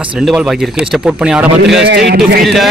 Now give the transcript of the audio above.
ரெண்டு பால் பாக்கி இருக்கு. ஸ்டெப் அவுட் பண்ணி ஆட பார்த்துருக்காரு. Straight to fielder.